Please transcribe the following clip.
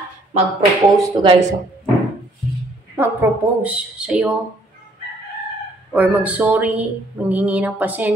Mag-propose to, guys. Mag-propose sa'yo. Or mag-sorry, manghingi ng pasensya.